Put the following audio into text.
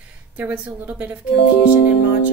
There was a little bit of confusion in module.